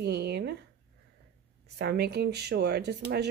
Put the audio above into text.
So I'm making sure, just measure.